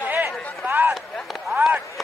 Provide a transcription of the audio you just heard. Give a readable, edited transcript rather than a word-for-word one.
6, 7, 8।